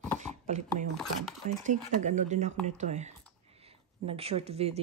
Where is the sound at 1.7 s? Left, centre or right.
Right.